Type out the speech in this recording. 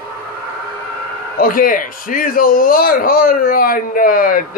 Okay, she's a lot harder on